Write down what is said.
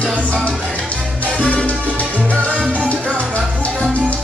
Ya sabe.